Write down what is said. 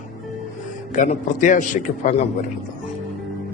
കാരണം പ്രത്യാശയ്ക്ക് ഭംഗം വരരുത്.